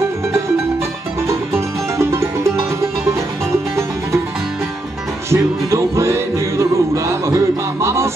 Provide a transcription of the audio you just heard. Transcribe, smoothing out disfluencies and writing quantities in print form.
Children, don't play near the road. I've heard my mama.